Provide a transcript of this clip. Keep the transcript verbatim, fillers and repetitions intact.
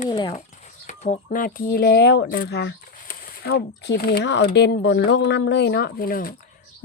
นี่แล้ว หกนาทีแล้วนะคะ เฮาคลิปนี้เฮาเอาเด่นบนลงน้ำเลยเนาะพี่น้อง